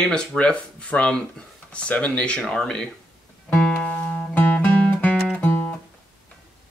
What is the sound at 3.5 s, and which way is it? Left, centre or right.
Music, centre.